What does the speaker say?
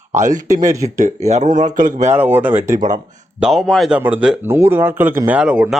Ultimate hit, 200 நாட்களுக்கு மேலே ஓடின வெற்றி படம். தவமாய் தவமிருந்து 100 நாட்களுக்கு மேலே ஓடின.